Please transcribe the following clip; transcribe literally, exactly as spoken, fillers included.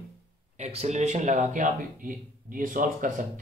Acceleration लगा के आप ये, ये सॉल्व कर सकते हैं।